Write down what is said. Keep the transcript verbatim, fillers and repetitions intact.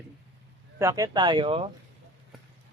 So, akyat tayo.